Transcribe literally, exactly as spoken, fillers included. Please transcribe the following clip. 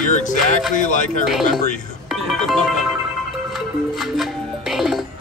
You're exactly like I remember you.